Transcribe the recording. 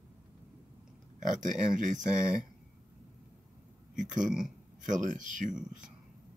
After MJ saying he couldn't fill his shoes.